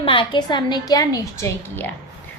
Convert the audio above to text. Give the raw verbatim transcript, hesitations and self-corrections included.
माँ के सामने क्या निश्चय किया?